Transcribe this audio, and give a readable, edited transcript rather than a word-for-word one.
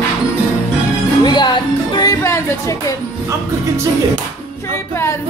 We got 3 pans of chicken. I'm cooking chicken. 3 pans.